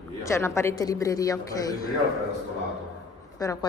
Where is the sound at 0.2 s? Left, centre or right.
Centre.